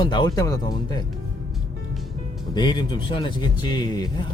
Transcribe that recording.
나올 때마다 더운데 뭐 내일은 좀 시원해지겠지.